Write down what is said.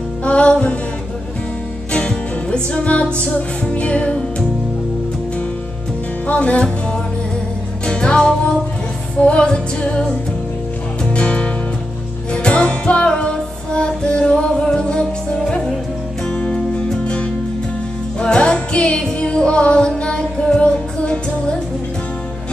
I'll remember the wisdom I took from you on that morning I woke before the dew, in a borrowed flat that overlooked the river, where I gave you all a night girl could deliver.